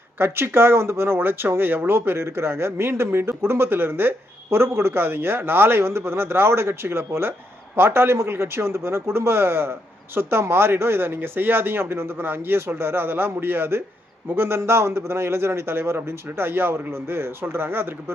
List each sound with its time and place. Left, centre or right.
0.2 s speech: right